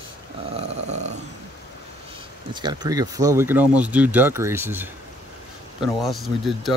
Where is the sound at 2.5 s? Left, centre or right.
Centre.